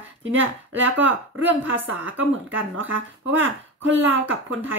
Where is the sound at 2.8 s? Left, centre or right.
Right.